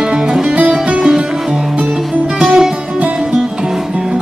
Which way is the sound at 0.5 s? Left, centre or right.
Right.